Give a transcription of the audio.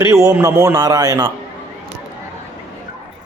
ஓம் நமோ Narayana.